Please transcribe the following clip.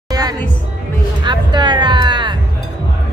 Ayan. After.